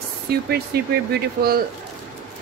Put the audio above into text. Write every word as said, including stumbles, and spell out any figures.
Super super beautiful.